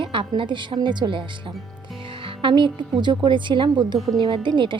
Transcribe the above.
আপনাদের সামনে চলে আসলাম। আমি একটু পুজো করেছিলাম বুদ্ধ পূর্ণিমার দিন, এটা।